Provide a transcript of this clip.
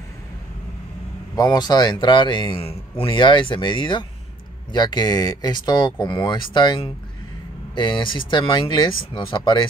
Vamos a entrar en unidades de medida, ya que esto, como está en el sistema inglés, nos aparece.